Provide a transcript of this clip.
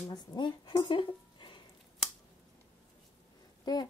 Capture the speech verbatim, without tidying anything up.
ますね。で。